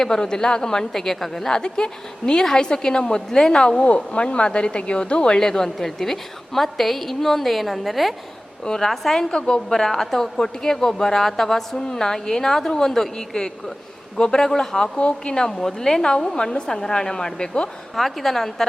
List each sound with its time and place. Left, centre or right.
0.0 s speech: left
0.9 s a woman's voice: centre
1.5 s speech: left
3.2 s a woman's voice: centre
3.5 s a woman's voice: left
5.4 s a woman's voice: centre
8.6 s a woman's voice: left
9.3 s a woman's voice: left
14.9 s a woman's voice: left
15.4 s a woman's voice: centre
16.0 s speech: left
17.9 s a woman's voice: centre